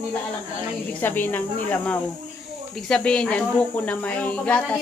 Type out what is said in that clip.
Nila alam kung anong ibig sabihin ng nilamaw. Ibig sabihin yan, buko na may gatas.